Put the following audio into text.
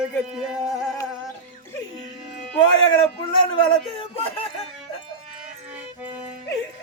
கத்தியா ஓ எங்களை புள்ளன்னு வளர்த்தையப்பா.